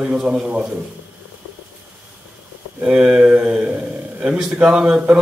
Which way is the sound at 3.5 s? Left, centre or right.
Right.